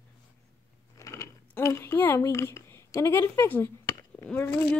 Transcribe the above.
Yeah, we gonna get it fixed. We're gonna do.